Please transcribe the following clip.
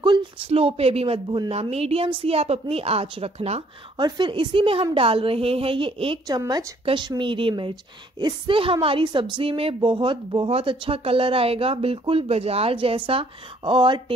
बिल्कुल स्लो पे भी मत भूनना, मीडियम सी आप अपनी आंच रखना। और फिर इसी में हम डाल रहे हैं ये 1 चम्मच कश्मीरी मिर्च। इससे हमारी सब्ज़ी में बहुत बहुत अच्छा कलर आएगा, बिल्कुल बाजार जैसा, और।